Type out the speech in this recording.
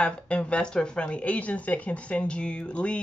Investor friendly agents that can send you leads.